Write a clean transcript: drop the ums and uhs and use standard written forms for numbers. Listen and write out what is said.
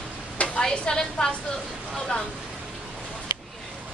Are you selling pasta how long?